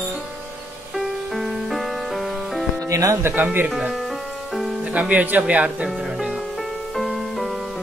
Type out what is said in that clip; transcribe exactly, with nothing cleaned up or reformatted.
பார்த்தீங்கன்னா இந்த கம்பி இருக்குல்ல, இந்த கம்பியை வச்சு அப்படியே அறுத்து எடுத்துட வேண்டியதுதான்.